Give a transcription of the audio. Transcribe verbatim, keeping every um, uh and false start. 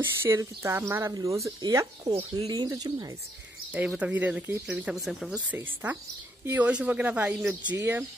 O cheiro que tá maravilhoso e a cor linda demais. Aí eu vou tá virando aqui pra mim tá mostrando pra vocês, tá? E hoje eu vou gravar aí meu dia.